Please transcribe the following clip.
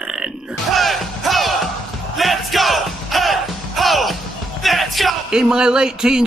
Hey, ho, let's go! Hey, ho, let's go! In my late teens,